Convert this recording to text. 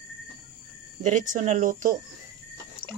Diretso na luto.